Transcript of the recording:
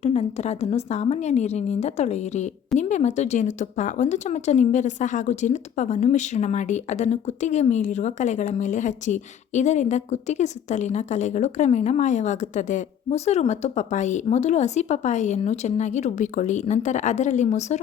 ನಂತರ ಅದನ್ನು ಸಾಮಾನ್ಯ ನೀರಿನಿಂದ ತೊಳೆಯಿರಿ. ನಿಂಬೆ ಮತ್ತು ಜೇನುತುಪ್ಪ. 1 ಚಮಚ ನಿಂಬೆ ರಸ ಹಾಗೂ ಜೇನುತುಪ್ಪವನ್ನು ಮಿಶ್ರಣ ಮಾಡಿ ಅದನ್ನು ಕುತ್ತಿಗೆ ಮೇಲಿರುವ ಕಲೆಗಳ ಮೇಲೆ ಹಚ್ಚಿ. ಇದರಿಂದ ಕುತ್ತಿಗೆ ಸುತ್ತಲಿನ ಕಲೆಗಳು ಕ್ರಮೇಣ ಮಾಯವಾಗುತ್ತದೆ. ಮೊಸರು ಮತ್ತು ಪಪಾಯಿ. ಮೊದಲು ಹಸಿ ಪಪಾಯಿಯನ್ನು ಚೆನ್ನಾಗಿ ರುಬ್ಬಿಕೊಳ್ಳಿ. ನಂತರ ಅದರಲ್ಲಿ ಮೊಸರು.